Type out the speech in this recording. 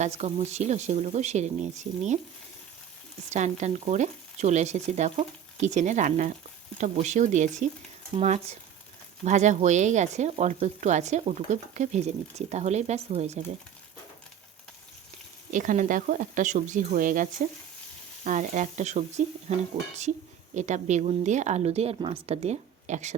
কাজকর্ম ছিল সেগুলোকেও সেরে নিয়েছি, নিয়ে স্নান টান করে চলে এসেছি। দেখো কিচেনে রান্নাটা বসিয়েও দিয়েছি, মাছ ভাজা হয়েই গেছে, অল্প একটু আছে, ওটুকুকে ভেজে নিচ্ছি, তাহলেই ব্যাস হয়ে যাবে। এখানে দেখো একটা সবজি হয়ে গেছে, আর একটা সবজি এখানে করছি। এটা বেগুন দিয়ে আলু দিয়ে আর মাছটা দিয়ে একসাথে।